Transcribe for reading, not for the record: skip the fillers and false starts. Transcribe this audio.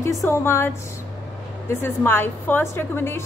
Thank you so much. This is my first recommendation.